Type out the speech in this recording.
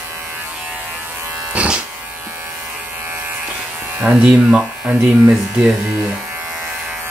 عندي يما زديها فيا.